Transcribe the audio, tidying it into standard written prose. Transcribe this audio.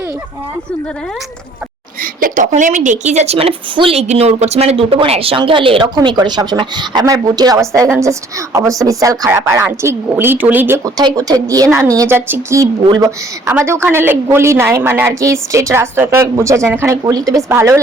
কি সুন্দর, হ্যাঁ। লাইক তখনই আমি ডেকেই যাচ্ছি, মানে ফুল ইগনোর করছি, মানে দুটো বোন একসঙ্গে হলে এরকমই করে সবসময়। আর আমার বুটির অবস্থা এখানে জাস্ট অবস্থা বিশাল খারাপ। আর আন্টি গলি টলি দিয়ে কোথায় কোথায় দিয়ে না নিয়ে যাচ্ছি কি বলবো। আমাদের ওখানে লাইক গলি নাই, মানে আর কি স্ট্রেট রাস্তাটা বোঝা যায় না, এখানে গলি তো বেশ ভালো।